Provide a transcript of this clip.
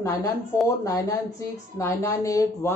994 996 998 1।